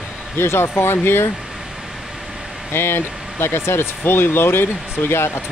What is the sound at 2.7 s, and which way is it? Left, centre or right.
Speech, left.